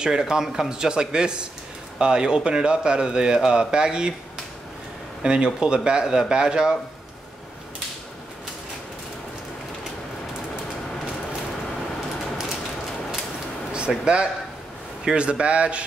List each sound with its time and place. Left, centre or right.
0.0 s speech: centre
5.2 s speech: centre
13.7 s speech: right